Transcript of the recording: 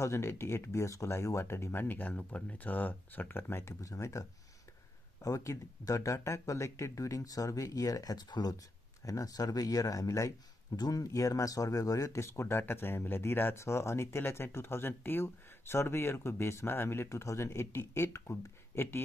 2088 बिएसको लागि water demand निकाल्नु पर्नेछ। सर्टकटमा यति बुझौँ है त। अब कि the data collected during survey year as follows, Hahn. Survey year हामीलाई जुन इयरमा सर्वे गर्यो त्यसको डाटा चाहिँ हामीलाई दिइरहेछ, अनि त्यसलाई चाहिँ 2000 त्यो सर्वे इयरको बेसमा हामीले 2088 को।